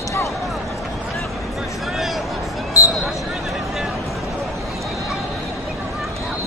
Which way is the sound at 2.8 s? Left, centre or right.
Left.